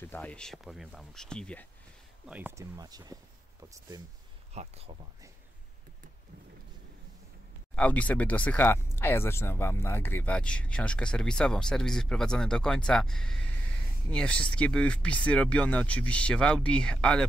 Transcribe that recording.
Przydaje się, powiem wam uczciwie. No i w tym macie pod tym hak chowany. Audi sobie dosycha, a ja zaczynam wam nagrywać książkę serwisową. Serwis jest prowadzony do końca. Nie wszystkie były wpisy robione oczywiście w Audi, ale